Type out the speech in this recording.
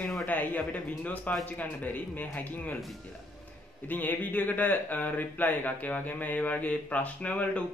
වෙනුවට ඇයි අපිට Windows පාවිච්චි කරන්න බැරි මේ හැකින් වලදී කියලා. ඉතින් ඒ වීඩියෝ එකට රිප්ලයි එකක්, ඒ වගේම ඒ වගේ ප්‍රශ්න වලට.